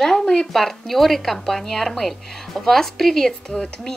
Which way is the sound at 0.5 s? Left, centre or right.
Centre.